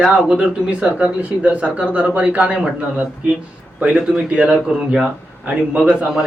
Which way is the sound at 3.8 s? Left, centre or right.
Centre.